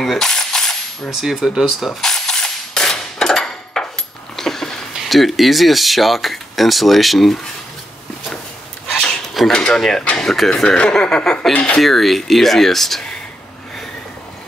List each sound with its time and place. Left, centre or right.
0.0 s cap gun: centre
1.1 s cap gun: centre
4.4 s a sound: centre
4.9 s speech: centre
9.0 s a sound: centre
9.5 s speech: centre
11.8 s speech: centre